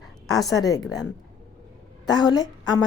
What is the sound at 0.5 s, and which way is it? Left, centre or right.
Speech, centre.